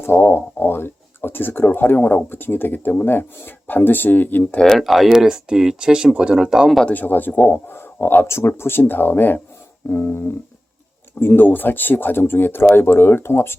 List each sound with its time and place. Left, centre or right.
0.0 s speech: left
4.6 s speech: centre
6.8 s speech: left